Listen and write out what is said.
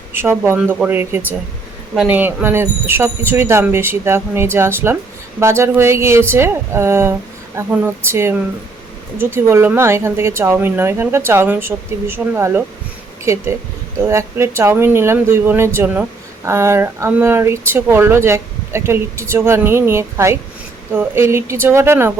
সব বন্ধ করে রেখেছে, মানে মানে সব কিছুরই দাম বেশি। তা এখন এই যে আসলাম, বাজার হয়ে গিয়েছে। এখন হচ্ছে জুথি বললো মা এখান থেকে চাউমিন নাও, এখানকার চাউমিন সত্যি ভীষণ ভালো খেতে। তো এক প্লেট চাউমিন নিলাম দুই বোনের জন্য। আর আমার ইচ্ছে করলো যে একটা লিট্টি চোখা নিয়ে খাই। তো এই লিট্টি চোখাটা না।